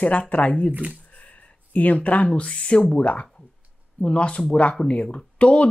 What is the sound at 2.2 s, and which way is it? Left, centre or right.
Speech, left.